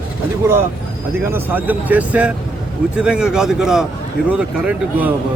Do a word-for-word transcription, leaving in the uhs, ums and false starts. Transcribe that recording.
అది కూడా అది కన్నా సాధ్యం చేస్తే ఉచితంగా కాదు, ఇక్కడ ఈరోజు కరెంటు.